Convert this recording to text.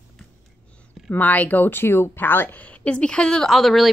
my go-to palette is because of all the really